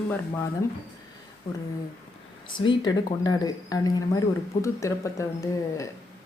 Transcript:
December மாதம் ஒரு sweet எடு கொண்டாடு அப்படிங்கிற மாதிரி ஒரு புது திருப்பத்தை வந்து.